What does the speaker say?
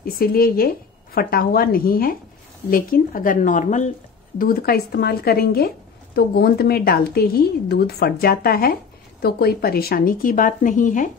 इसीलिए ये फटा हुआ नहीं है। लेकिन अगर नॉर्मल दूध का इस्तेमाल करेंगे तो गोंद में डालते ही दूध फट जाता है, तो कोई परेशानी की बात नहीं है।